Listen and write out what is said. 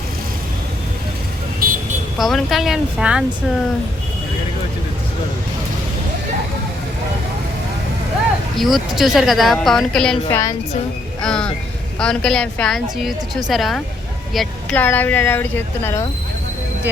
Pawan Kalyan fans youth చూసారు కదా, Pawan Kalyan fans, Pawan Kalyan fans youth చూసారా ఎట్లా హడావిడి హడావిడి చేస్తున్నారో.